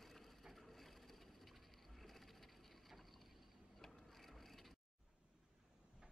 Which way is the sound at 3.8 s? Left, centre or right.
Centre.